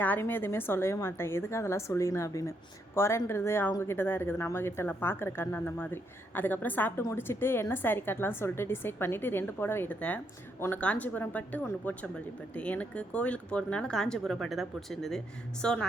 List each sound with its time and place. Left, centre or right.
0.0 s a woman's voice: centre